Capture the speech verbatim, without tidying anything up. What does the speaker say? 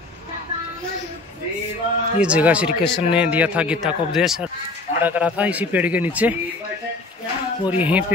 ये जगह श्री कृष्ण ने दिया था गीता का उपदेश, खड़ा करा था इसी पेड़ के नीचे। और यहीं पे।